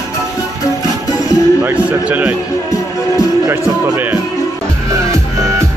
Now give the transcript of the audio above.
Tak se předveď. Ukaž, co v tobě je.